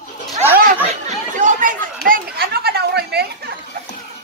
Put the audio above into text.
Oh, si Omeng, Meng, ano ka na uroy, Meng?